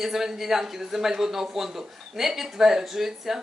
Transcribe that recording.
Земельної ділянки до земель водного фонду не підтверджується.